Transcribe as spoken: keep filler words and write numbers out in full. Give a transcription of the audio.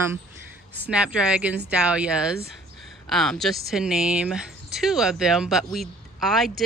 Snapdragons, dahlias, um, just to name two of them. But we, I did.